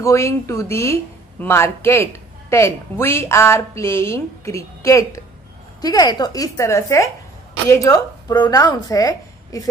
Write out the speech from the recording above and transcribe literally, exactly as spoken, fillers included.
Going to the market. Ten, we are playing cricket. ठीक है, तो इस तरह से ये जो प्रोनाउंस है, इसे।